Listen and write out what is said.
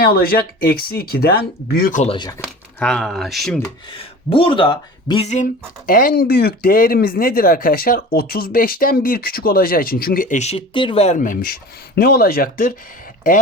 Olacak? Eksi 2'den büyük olacak. Ha, şimdi burada bizim en büyük değerimiz nedir arkadaşlar? 35'ten bir küçük olacağı için. Çünkü eşittir vermemiş. Ne olacaktır?